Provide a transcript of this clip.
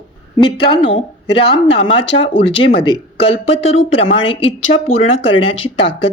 मित्रांनो, राम नामाच्या ऊर्जेमध्ये कल्पतरूप्रमाणे इच्छा पूर्ण करण्याची ताकद.